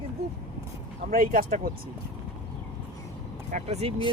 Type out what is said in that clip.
কিন্তু আমরা এই কাজটা করছি। একটা ছিপ নিয়ে।